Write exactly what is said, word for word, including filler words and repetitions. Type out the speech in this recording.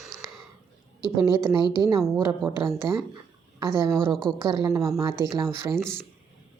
இப்போ நேற்று நைட்டே நான் ஊற போட்டிருந்தேன். அதை ஒரு குக்கரில் நம்ம மாற்றிக்கலாம் ஃப்ரெண்ட்ஸ்.